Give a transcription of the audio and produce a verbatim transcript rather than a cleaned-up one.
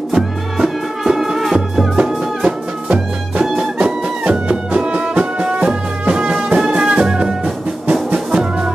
(no speech)